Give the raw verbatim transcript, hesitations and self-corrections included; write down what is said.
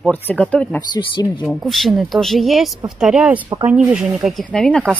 Порций готовить на всю семью. Кувшины тоже есть. Повторяюсь, пока не вижу никаких новинок.